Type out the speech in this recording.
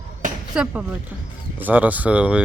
Все побито. Зараз ви